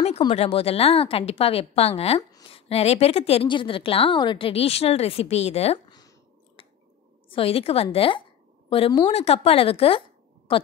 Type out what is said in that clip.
கும்பிடுற போதெல்லாம் கண்டிப்பாக வைப்பாங்க. நிறைய பேருக்கு தெரிஞ்சிருந்துருக்கலாம். ஒரு ட்ரெடிஷ்னல் ரெசிபி இது. ஸோ இதுக்கு வந்து ஒரு 3 கப் அளவுக்கு.